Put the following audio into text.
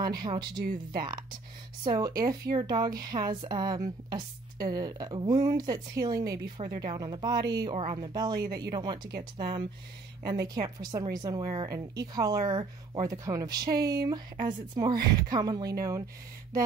On how to do that. So if your dog has a wound that's healing maybe further down on the body or on the belly that you don't want to get to them, and they can't for some reason wear an eCollar or the cone of shame, as it's more commonly known, then